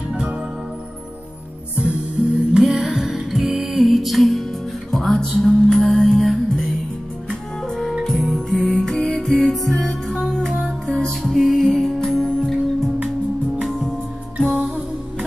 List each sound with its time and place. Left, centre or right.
0.1 s music: centre
1.8 s music: centre
2.6 s music: centre
11.3 s music: centre
12.1 s music: centre
14.4 s music: centre